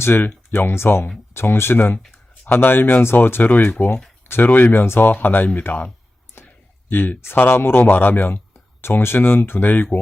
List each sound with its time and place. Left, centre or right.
0.0 s speech: left
6.4 s a sound: left
6.9 s speech: left
7.3 s speech: left